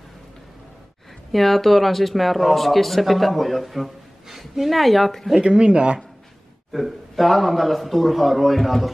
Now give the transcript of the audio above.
Ja tuolla on siis meidän roskis. Se pitää. Mä voin jatkaa. Minä jatkan. Eikö minä? Täällä on tällaista turhaa roinaa.